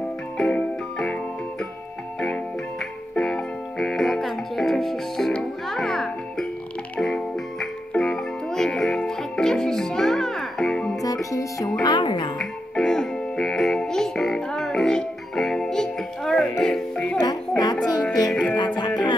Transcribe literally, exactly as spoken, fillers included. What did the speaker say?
我感觉这是熊二。对，它就是熊二。你在拼熊二啊？嗯，一二一，一二一。来，拿近一点给大家看。